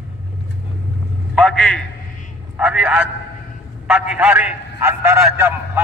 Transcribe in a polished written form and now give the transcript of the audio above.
Pagi hari antara jam